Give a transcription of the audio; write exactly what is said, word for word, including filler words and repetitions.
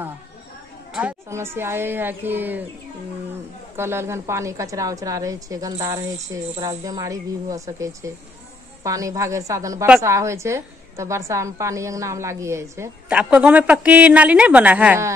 समस्या यही है कि कल घन पानी कचरा उचरा रहै छै, गंदा रहै छै, ओकरा बीमारी भी हो सकै छै। पानी भागे साधन वर्षा होइ छै तऽ वर्षा में पानी अंगना में लागि जाइ छै। तो आपका गांव में पक्की नाली नहीं बना है?